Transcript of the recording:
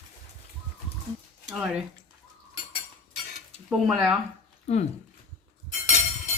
อร่อยเลย ปรุงมาแล้ว อืม